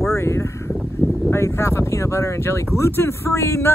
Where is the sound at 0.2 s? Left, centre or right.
Left.